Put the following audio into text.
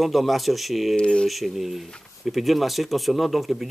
Dans Maaser Sheni. Le Pidyon Maaser concernant donc le.